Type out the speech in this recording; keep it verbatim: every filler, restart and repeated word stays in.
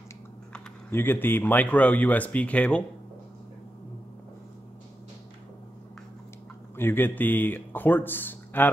You get the micro U S B cable. You get the quartz